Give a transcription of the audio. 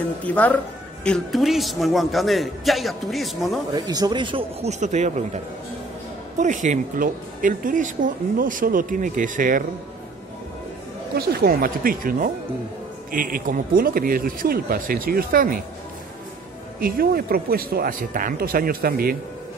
Incentivar el turismo en Huancané, que haya turismo, ¿no? Y sobre eso justo te iba a preguntar. Por ejemplo, el turismo no solo tiene que ser cosas como Machu Picchu, ¿no? Y como Puno, que tiene sus chulpas en Sillustani. Y yo he propuesto hace tantos años también.